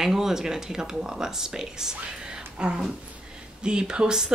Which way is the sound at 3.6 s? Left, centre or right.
Centre.